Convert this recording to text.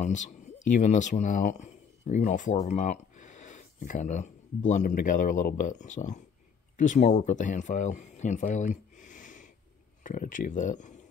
Even this one out, or even all four of them out, and kind of blend them together a little bit. So do some more work with the hand filing. Try to achieve that.